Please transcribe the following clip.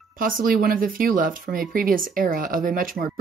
Possibly one of the few left from a previous era of a much more